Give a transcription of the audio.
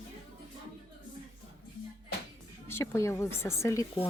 Ще появився силікон.